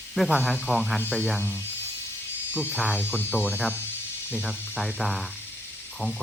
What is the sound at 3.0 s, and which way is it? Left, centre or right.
Speech, left.